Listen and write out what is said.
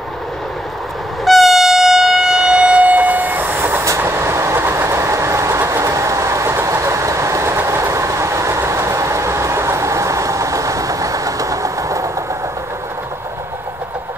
(no speech)